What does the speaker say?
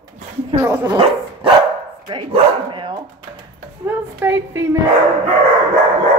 Girl's a little spayed female. Little spayed female.